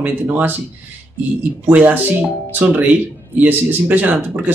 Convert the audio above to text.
No hace y pueda así sonreír. Y es impresionante porque